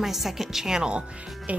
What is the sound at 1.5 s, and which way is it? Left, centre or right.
Speech, right.